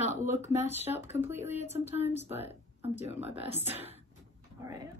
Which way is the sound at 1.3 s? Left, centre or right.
Left.